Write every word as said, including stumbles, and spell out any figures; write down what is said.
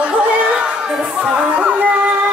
거야. 내가 사랑해.